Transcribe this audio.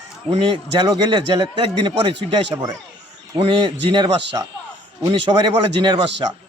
উনি জেলও গেলে জেলের একদিন পরে ছুটে এসে পড়ে। উনি জিনের বাদশা, উনি সবারই বলে জিনের বাদশা।